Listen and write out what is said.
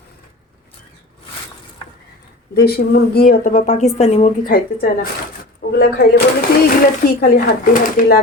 দেশি মুরগি অথবা পাকিস্তানি মুরগি খাইতে চায় না, ওগুলা খাইলে বলে কি এগুলা কি খালি হাড্ডি হাড্ডি লাগে।